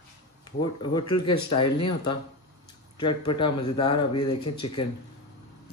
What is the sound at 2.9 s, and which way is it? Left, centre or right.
Speech, centre.